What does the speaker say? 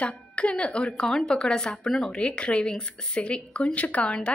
டக்குன்னு ஒரு கார்ன் பக்கோடா சாப்பிடணும்னு ஒரே கிரேவிங்ஸ். சரி, கொஞ்சம் கார்ன் தான்.